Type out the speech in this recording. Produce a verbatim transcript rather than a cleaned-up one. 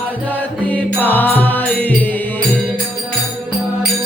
जती पायी.